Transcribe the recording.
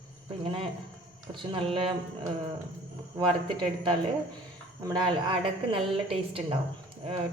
അപ്പോൾ ഇങ്ങനെ കുറച്ച് നല്ല വറുത്തിട്ടെടുത്താൽ നമ്മുടെ അടക്ക് നല്ല ടേസ്റ്റ് ഉണ്ടാവും.